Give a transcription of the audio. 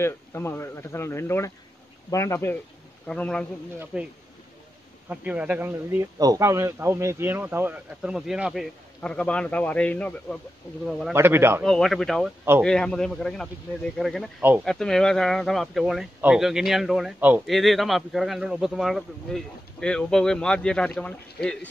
තමයි වැඩසටහන වෙන්න ඕනේ. බලන්න අපේ කරුණාමලං අපේ කට්ටිය වැඩ කරන විදිය. තව මේ තියෙනවා, තව ඇත්තටම තියෙනවා අපේ හරක බාන තව අරේ ඉන්නවා. ඔබතුමා බලන්න. වටපිටාවේ. ඔව්, වටපිටාව. ඒ හැමදේම කරගෙන අපිත් මේ දේ කරගෙන ඇත්තටම ඒවා කරන්න තමයි අපිට ඕනේ. මේක ගෙනියන්න ඕනේ. ඒ දේ තමයි අපි කරගන්න ඕනේ. ඔබතුමාට මේ ඒ ඔබගේ මාධ්‍යයට හරි කමන්නේ. ඒ.